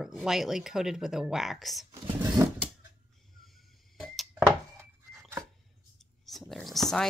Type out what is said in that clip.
Lightly coated with a wax. So there's a side.